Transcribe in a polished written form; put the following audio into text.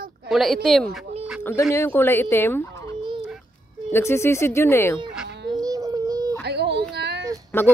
Kulay itim. Andun yun yung kulay itim. Nagsisisid yun eh. Ay, oo nga.